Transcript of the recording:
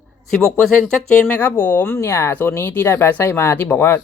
16%ชัดเจนไหมครับผมเนี่ยโซนนี้ที่ได้ปลายไส้มาที่บอกว่า